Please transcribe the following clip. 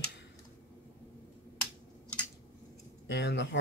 And the